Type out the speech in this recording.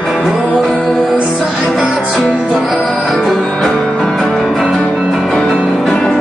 Non sai che.